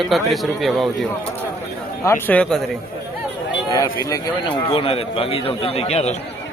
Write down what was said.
31 રૂપિયા ભાવ થયો. 831. યાર, એટલે કહેવાય ને, ઊભો ના રહે, ભાગી જાઉં જલ્દી. ક્યાં રસ્તો?